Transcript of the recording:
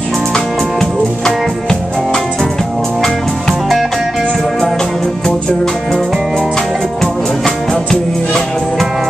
Step out on the porch or I come into the parlor. I'll tell you how it all.